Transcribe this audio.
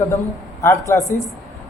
Kadam art classes.